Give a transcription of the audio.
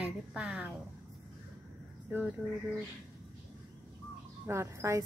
หรือเปล่า ดูดูดู หลอดไฟ